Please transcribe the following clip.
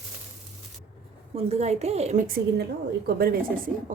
ముందుగా అయితే మిక్సీ గిన్నెలో ఈ కొబ్బరి వేసేసి.